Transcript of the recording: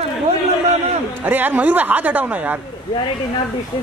अरे यार मयूर भाई हाथ हटाओ ना यार।